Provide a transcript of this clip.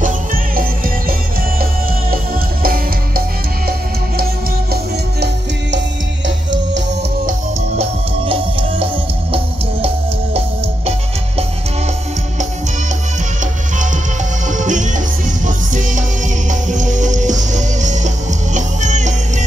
Una irrealidad. Por favor te pido, deja de jugar. Es imposible, una irrealidad.